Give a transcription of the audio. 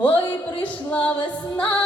Ой, прийшла весна.